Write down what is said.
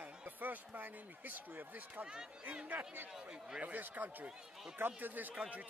The first man in history of this country, in the history of this country, who come to this country.